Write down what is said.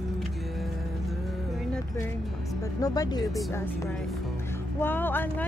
We're not wearing mask, but nobody with us, right? Wow, I like.